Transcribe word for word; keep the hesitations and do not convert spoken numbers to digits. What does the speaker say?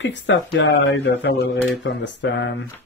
Quick start guide that I will read to understand.